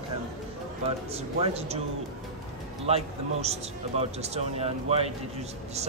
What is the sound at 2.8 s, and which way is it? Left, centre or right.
Speech, centre.